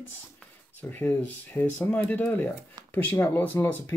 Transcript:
So here's some I did earlier, pushing out lots and lots of